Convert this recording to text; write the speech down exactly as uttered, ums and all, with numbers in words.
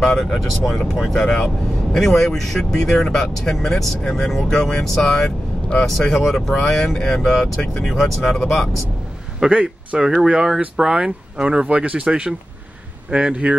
About it. I just wanted to point that out. Anyway, we should be there in about ten minutes, and then we'll go inside, uh, say hello to Brian, and uh, take the new Hudson out of the box. Okay, so here we are. Here's Brian, owner of Legacy Station, and here.